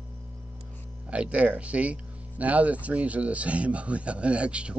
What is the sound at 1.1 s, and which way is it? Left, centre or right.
Speech, right.